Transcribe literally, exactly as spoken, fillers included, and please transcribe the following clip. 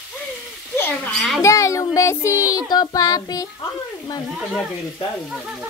Dale un besito, papi. Mami. Tenía que gritar. No, no.